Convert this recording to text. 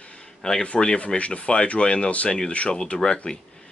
And I can forward the information to Fijoy and they'll send you the shovel directly.